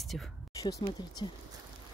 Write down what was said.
Еще смотрите.